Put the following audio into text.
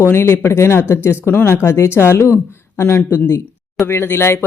పోనీలు ఎప్పటికైనా అర్థం చేసుకున్నావు, నాకు అదే చాలు అని అంటుంది. వీళ్ళది ఇలా.